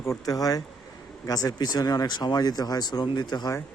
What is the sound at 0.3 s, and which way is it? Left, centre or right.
Speech, left.